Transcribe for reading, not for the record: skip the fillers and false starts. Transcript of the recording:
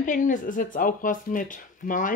Das ist jetzt auch was mit Malen.